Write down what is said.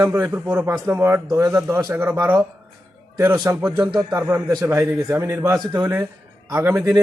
রহিমপুর পৌর 5 নম্বর ওয়ার্ড 2010, 11, 12, 13 সাল পর্যন্ত। তারপর আমি দেশের বাইরে গেছি। আমি নির্বাচিত হলে আগামী দিনে।